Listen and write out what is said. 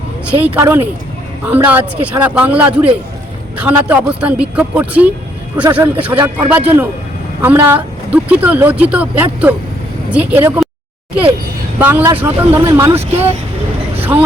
সেই কারণে আমরা আজকে সারা বাংলা জুড়ে থানাতে অবস্থান বিক্ষোভ করছি প্রশাসনকে সজাগ করবার জন্য। আমরা দুঃখিত, লজ্জিত, ব্যর্থ যে এরকম বাংলার সনাতন ধর্মের মানুষকে।